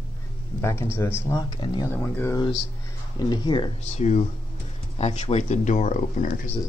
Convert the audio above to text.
Back into this lock, and the other one goes into here to actuate the door opener, because